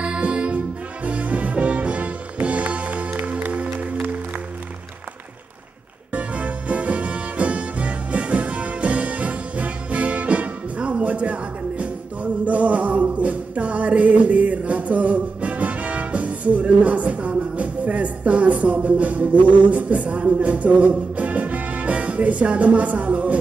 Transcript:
हांव म्हज्या आग्नेल धंदो हांव कोत्ता रेंदेराचो, सूर नासतना फेस्तां सोबना गोस्त सान्नाचो, रेशाद मसालो.